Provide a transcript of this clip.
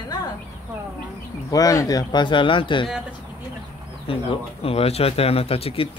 Nada. Bueno, tía, pase adelante. Ya está chiquitina. Hecho, este ya no está chiquito.